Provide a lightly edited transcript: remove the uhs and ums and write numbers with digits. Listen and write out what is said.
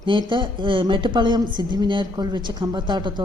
நேற்று மேட்டுப்பாளையம் சித்தி விநாயகர் கோவில் வச்ச கம்பத்தாட்டத்தோட.